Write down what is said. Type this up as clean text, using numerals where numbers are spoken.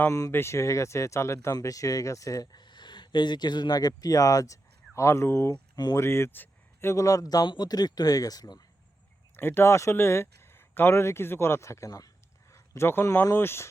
দাম বেশি হয়ে গেছে, চালের দাম বেশি হয়ে গেছে। এই যে কিছুদিন আগে পেঁয়াজ, আলু, মরিচ এগুলোর দাম অতিরিক্ত হয়ে গেছিলো। এটা আসলে কারোরই কিছু করার থাকে না। যখন মানুষ।